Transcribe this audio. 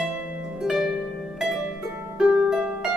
(no speech)